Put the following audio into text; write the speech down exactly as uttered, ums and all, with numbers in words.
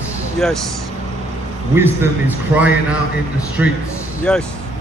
Yes. Wisdom is crying out in the streets. Yes.